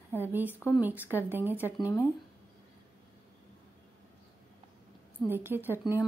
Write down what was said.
अभी इसको मिक्स कर देंगे चटनी में। देखिए चटनी।